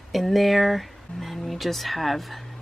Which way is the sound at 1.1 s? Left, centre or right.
Left.